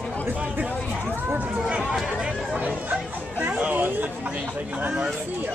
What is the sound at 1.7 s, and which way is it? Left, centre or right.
Speech, centre.